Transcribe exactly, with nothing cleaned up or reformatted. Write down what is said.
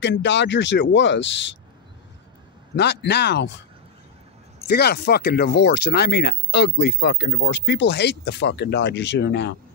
Dodgers, it was. Not now. They got a fucking divorce, and I mean an ugly fucking divorce. People hate the fucking Dodgers here now.